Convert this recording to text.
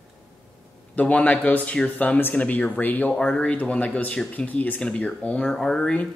The one that goes to your thumb is going to be your radial artery. The one that goes to your pinky is going to be your ulnar artery.